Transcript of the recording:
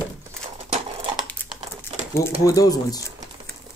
Who are those ones?